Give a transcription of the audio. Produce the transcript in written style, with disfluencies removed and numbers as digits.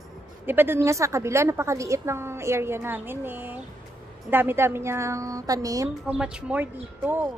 Di ba dun nga sa kabila, napakaliit ng area namin eh. Ang dami-dami niyang tanim. How much more dito?